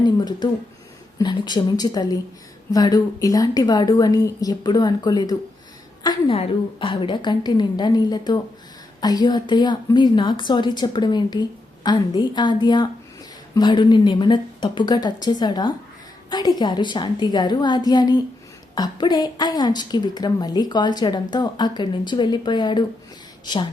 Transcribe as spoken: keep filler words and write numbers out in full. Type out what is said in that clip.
నిమురుతూ, నన్ను క్షమించు తల్లి, వాడు ఇలాంటి వాడు అని ఎప్పుడూ అనుకోలేదు అన్నారు ఆవిడ కంటి నిండా నీళ్లతో. అయ్యో అత్తయ్య, మీరు నాకు సారీ చెప్పడం ఏంటి అంది ఆద్య. వాడు నిన్నేమైనా తప్పుగా టచ్ చేశాడా అడిగారు శాంతి గారు ఆద్యాని. అప్పుడే అయాన్ష్కి విక్రమ్ మళ్ళీ కాల్ చేయడంతో అక్కడి నుంచి వెళ్ళిపోయాడు. శాంతి.